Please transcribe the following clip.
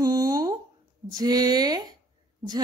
झू, झे, झ।